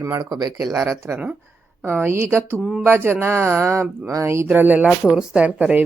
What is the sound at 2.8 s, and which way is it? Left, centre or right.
Speech, right.